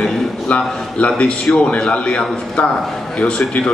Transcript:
L'adesione, la lealtà, e ho sentito